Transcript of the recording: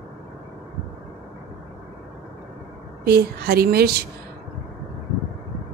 फिर हरी मिर्च।